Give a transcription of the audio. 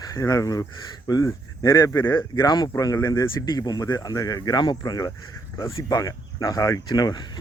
ஏன்னா நிறைய பேர் கிராமப்புறங்கள்லேருந்து சிட்டிக்கு போகும்போது அந்த கிராமப்புறங்களை ரசிப்பாங்க. நான் சின்ன